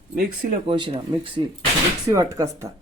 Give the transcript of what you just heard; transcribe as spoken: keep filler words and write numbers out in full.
మిక్సీలో కోసిన mixie mixie పట్టుకొస్తా.